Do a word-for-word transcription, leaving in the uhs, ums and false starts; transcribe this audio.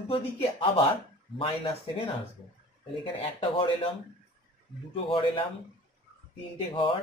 উল্টো দিকে আবার মাইনাস সেভেন আসবে। তাহলে এখানে একটা ঘর এলাম, দুটো ঘর এলাম, তিনটে ঘর।